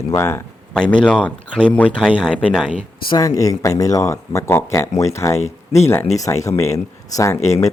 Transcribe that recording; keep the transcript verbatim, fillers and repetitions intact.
ว่า ไปไม่รอด เคลมมวยไทยหายไปไหน สร้างเองไปไม่รอด มาเกาะแกะมวยไทย นี่แหละนิสัยเขมร สร้างเองไม่